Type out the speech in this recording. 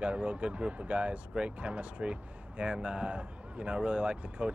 Got a real good group of guys, great chemistry, and you know, I really like the coach.